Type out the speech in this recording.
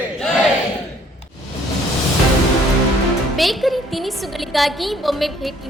Bakery ತಿನಿಸುಗಳಿಗಾಗಿ ಒಮ್ಮೆ ಭೇಟಿ.